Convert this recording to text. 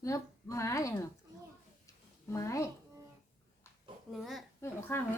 เนื้อไม้เหรอ ไม้ เนื้อ ไม่เอาข้าง